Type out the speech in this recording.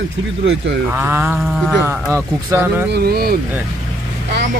줄이 들어있잖아요. 아, 그죠? 국산은 다른 거는 네. 까먹.